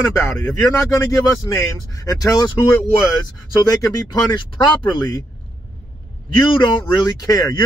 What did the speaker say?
About it. If you're not going to give us names and tell us who it was so they can be punished properly, you don't really care.